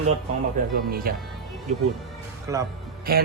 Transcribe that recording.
รถของบักเขือส้มนี่จะอยู่พู้น ครับ แผน